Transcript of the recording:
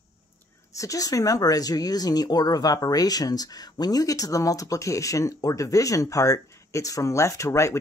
So just remember, as you're using the order of operations, when you get to the multiplication or division part, it's from left to right,